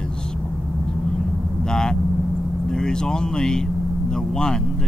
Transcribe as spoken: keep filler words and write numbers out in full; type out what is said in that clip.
That there is only the one.